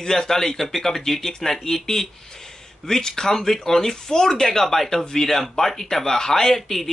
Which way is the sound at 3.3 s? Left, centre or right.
Centre.